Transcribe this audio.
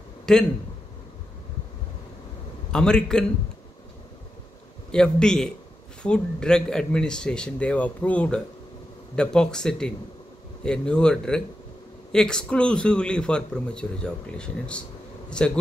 10. American FDA, Food Drug Administration, they have approved dapoxetine, a newer drug, exclusively for premature ejaculation. It's a good